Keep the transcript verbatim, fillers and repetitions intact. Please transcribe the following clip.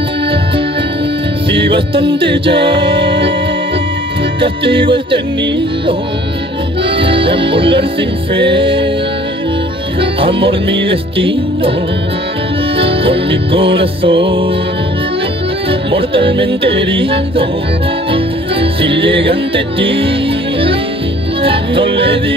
Si bastante ya castigo he tenido de amor sin fe, amor mi destino, con mi corazón mortalmente herido. Si llega ante ti, no le digo.